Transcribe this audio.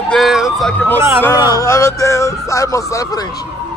Deus, ai que emoção. Ai, meu Deus. Ai, moça, sai na frente.